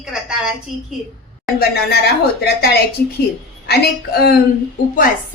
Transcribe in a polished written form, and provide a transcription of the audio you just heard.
रताळाची खीर बनवणार आहोत. रताळ्याची खीर. अनेक उपवास.